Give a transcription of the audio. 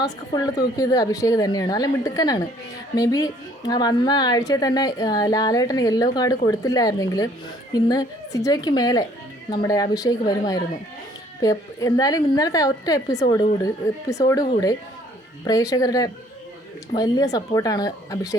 Task full തൂക്കിയത് Abhishek തന്നെയാണ്. നല്ല മിടുക്കനാണ്. May be വന്ന ആഴ്ചയിൽ തന്നെ ലാലേട്ടന് യെല്ലോ കാർഡ് കൊടുത്തില്ലായിരുന്നെങ്കിൽ ഇന്ന് സിജോയ്ക്ക് മേലെ നമ്മുടെ അഭിഷേക് വരുമായിരുന്നു. എന്തായാലും ഇന്നലത്തെ ഒറ്റ എപ്പിസോഡ് കൂടെ പ്രേക്ഷകരുടെ വലിയ സപ്പോർട്ടാണ് അഭിഷേക്.